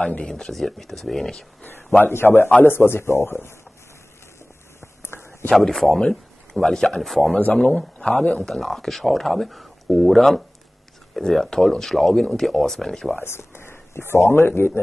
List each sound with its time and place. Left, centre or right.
0.3 s speech: centre
1.6 s a man's voice: left
4.7 s a sound: left
5.5 s a man's voice: centre
7.5 s speech: centre
13.2 s speech: left